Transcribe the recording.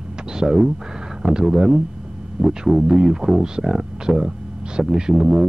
So, until then, which will be, of course, at 7ish in the morning.